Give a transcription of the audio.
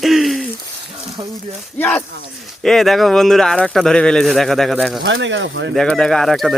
এ দেখো বন্ধুরা, আরো একটা ধরে ফেলেছে, দেখো দেখো দেখো দেখো দেখো, আরো একটা।